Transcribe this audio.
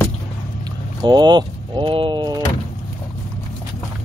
Oh, oh.